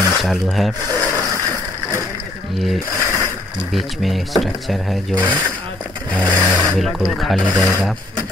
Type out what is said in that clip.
चालू है। ये बीच में स्ट्रक्चर है जो बिल्कुल खाली रहेगा।